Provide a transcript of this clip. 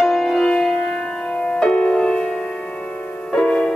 (no speech)